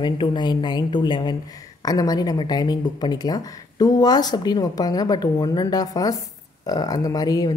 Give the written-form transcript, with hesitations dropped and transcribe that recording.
7 to 9, 9 to 11 அந்த மாதிரி நம்ம டைமிங் புக் பண்ணிக்கலாம். 2 hours அப்படின்னு வைப்பாங்க. பட் 1.5 hours அந்த மாதிரியே வந்து.